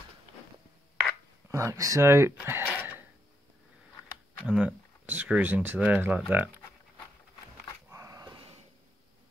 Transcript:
Like so. And that screws into there like that.